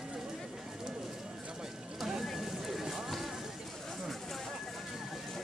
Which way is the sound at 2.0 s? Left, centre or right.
Centre.